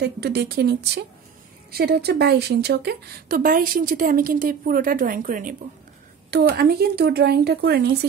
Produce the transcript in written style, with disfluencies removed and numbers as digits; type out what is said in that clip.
একটু দেখিয়ে নিচ্ছি, সেটা হচ্ছে 22 ইঞ্চি। ওকে, তো 22 ইঞ্চিতে আমি কিন্তু এই পুরোটা ড্রয়িং করে নেব। তো আমি কিন্তু ড্রয়িংটা করে নিয়েছি।